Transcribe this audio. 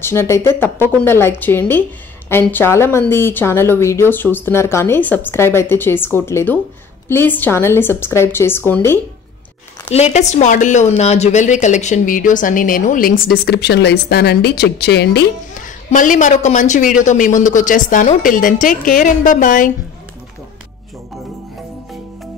నచ్చినట్టయితే తప్పకుండా లైక్ చేయండి. అండ్ చాలామంది ఛానల్లో వీడియోస్ చూస్తున్నారు కానీ సబ్స్క్రైబ్ అయితే చేసుకోవట్లేదు. ప్లీజ్ ఛానల్ని సబ్స్క్రైబ్ చేసుకోండి. లేటెస్ట్ మోడల్లో ఉన్న jewellery collection videos అన్ని నేను లింక్స్ డిస్క్రిప్షన్లో ఇస్తానండి, చెక్ చేయండి. మళ్ళీ మరొక మంచి వీడియోతో మీ ముందుకు వచ్చేస్తాను. Till then take care and bye. మొత్తం చౌకరు.